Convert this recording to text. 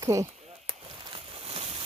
เค